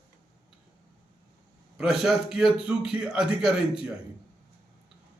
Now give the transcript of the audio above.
प्रशासकीय चूक ही अधिकाऱ्यांची आहे.